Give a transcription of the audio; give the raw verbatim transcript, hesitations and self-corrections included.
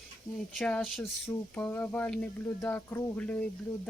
чаши супа, овальные блюда, круглые блюда.